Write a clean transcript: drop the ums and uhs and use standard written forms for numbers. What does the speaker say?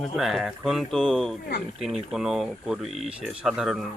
না, এখন তো তিনি কোনো সাধারণ।